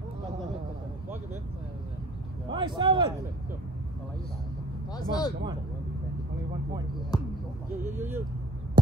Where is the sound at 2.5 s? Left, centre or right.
Centre.